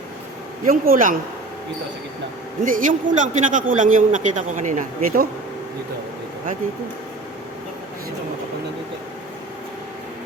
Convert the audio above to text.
Yung kulang. Dito sa gitna. Hindi, yung kulang, pinakakulang yung nakita ko kanina. Dito? Dito, dito. Ah, dito. Dito, makapal na dito.